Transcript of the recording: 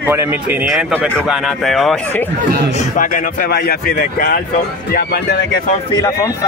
Por el 1500 que tú ganaste hoy, para que no se vaya así descalzo. Y aparte de que son filas, son.